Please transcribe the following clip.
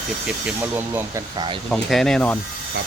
เก็บมารวมกันขายที่นี่ ของแท้แน่นอน ครับ